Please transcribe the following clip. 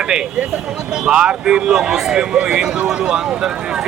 భారతీయులు, ముస్లింలు, హిందువులు అందరు.